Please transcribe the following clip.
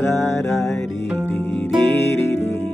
(no speech)